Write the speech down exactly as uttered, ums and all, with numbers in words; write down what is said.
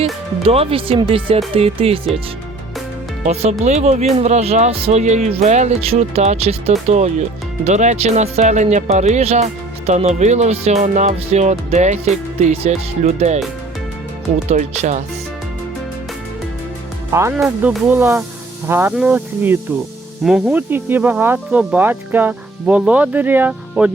До вісімдесяти тисяч. Особливо він вражав своєю величчю та чистотою. До речі, населення Парижа становило всього-навсього десять тисяч людей у той час. Анна здобула гарну освіту, могутність і багатство батька, володаря.